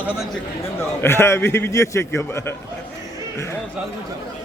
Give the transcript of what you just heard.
Arkadan çektim değil mi? Devam. Bir video çekiyorum. Tamam Sadık Hocam.